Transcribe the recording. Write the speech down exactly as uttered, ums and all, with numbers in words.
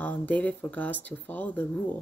Um, David forgot to follow the rule.